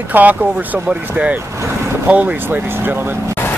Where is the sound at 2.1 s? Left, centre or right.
Right.